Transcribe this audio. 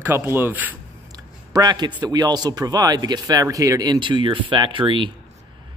A couple of brackets that we also provide that get fabricated into your factory.